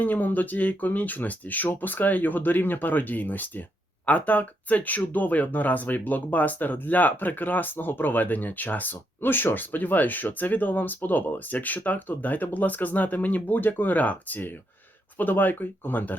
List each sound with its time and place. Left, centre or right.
0.0 s speech: left